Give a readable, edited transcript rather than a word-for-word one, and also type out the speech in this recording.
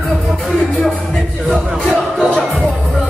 Plus dur, les petits hommes.